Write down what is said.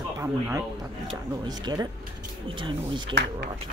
A bum note, but we don't always get it. We don't always get it right.